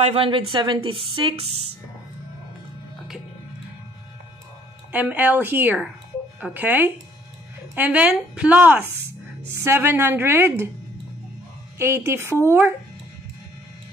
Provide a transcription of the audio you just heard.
576, okay, ml here, okay? And then plus 784.